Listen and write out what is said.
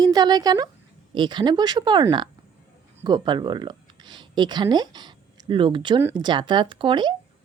তিনতলায় কেন? এখানে বসে পড় না। গোপাল বলল, এখানে লোকজন যাতায়াত করে।